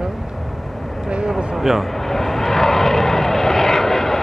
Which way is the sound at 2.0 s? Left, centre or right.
Centre.